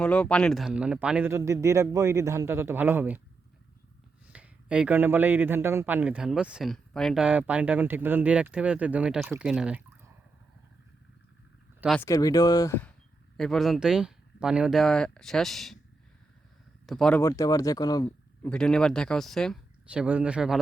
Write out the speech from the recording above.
হলো পানির ধান, মানে পানি যত দিয়ে রাখবো ইরি ধানটা তত ভালো হবে। এই কারণে বলে ইরি ধানটা এখন পানির ধান, বুঝছেন? পানিটা এখন ঠিক মতন দিয়ে রাখতে হবে যাতে জমিটা শুকিয়ে না যায়। তো আজকের ভিডিও এই পর্যন্তই, পানিও দেওয়া শেষ। তো পরবর্তী আবার যে কোনো ভিডিও নিয়ে আবার দেখা হচ্ছে, সে পর্যন্ত সবাই ভালো।